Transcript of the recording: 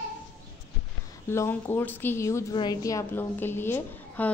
Long quotes की huge variety आप लोगों के लिए।